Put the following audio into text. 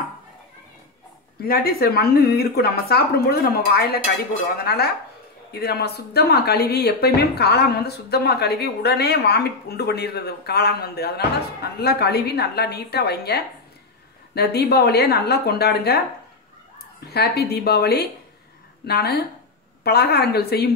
இல்லாட்டி சரி மண் இருக்கும், நம்ம சாப்பிடும்பொழுது நம்ம வாயில் கடி போடுவோம். அதனால் இது நம்ம சுத்தமாக கழுவி, எப்பயுமே காளான் வந்து சுத்தமாக கழுவி உடனே வாமிட் உண்டு பண்ணிடுறது காளான் வந்து. அதனால் நல்லா கழுவி நல்லா நீட்டாக வைங்க. இந்த தீபாவளியை நல்லா கொண்டாடுங்க. ஹாப்பி தீபாவளி. நான் பலகாரங்கள் செய்யும்.